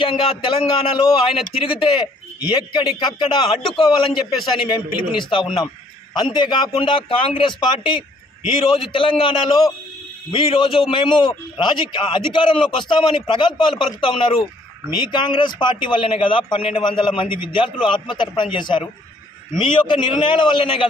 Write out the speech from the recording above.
ముఖ్యంగా తెలంగాణలో ఆయన తిరిగితే ఎక్కడికక్కడ అడ్డుకోవాలని చెప్పేసి అని మేము పిలుపునిస్తూ ఉన్నాం. అంతేకాకుండా కాంగ్రెస్ పార్టీ ఈరోజు తెలంగాణలో ఈరోజు మేము అధికారంలోకి వస్తామని ప్రగల్భాలు పలుకుతూ ఉన్నారు. మీ కాంగ్రెస్ పార్టీ వల్లనే కదా 1200 మంది విద్యార్థులు ఆత్మతర్పణం చేశారు. మీ యొక్క నిర్ణయాల వల్లనే కదా.